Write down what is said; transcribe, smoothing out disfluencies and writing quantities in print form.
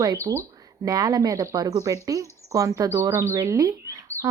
వైపు నేల మీద పరుగుపెట్టి కొంత దూరం వెళ్ళి.